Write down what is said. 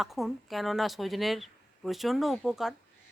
রাখুন, কেননা সজনের প্রচণ্ড উপকার।